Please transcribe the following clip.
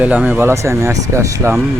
আমি ভালো আছি। আমি আজকে আসলাম।